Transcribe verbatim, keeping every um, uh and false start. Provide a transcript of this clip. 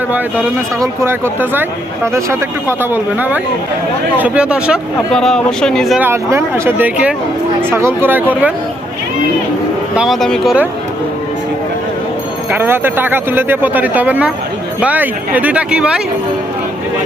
বা এই ধরনের ছাগল ক্রয় করতে চায়, তাদের সাথে একটু কথা বলবে না ভাই। সুপ্রিয় দর্শক, আপনারা অবশ্যই নিজেরা আসবেন, এসে দেখে ছাগল ক্রয় করবেন, দামাদামি করে। কারোর হাতে টাকা তুলে দিয়ে প্রতারিত হবেন না। ভাই, এই দুইটা কি ভাই?